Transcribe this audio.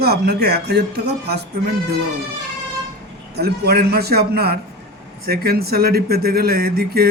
আপনাকে 1000 টাকা first payment দেওয়া হলো। তাহলে পরের মাসে আপনার সেকেন্ড স্যালারি পেতে গেলে এদিকে।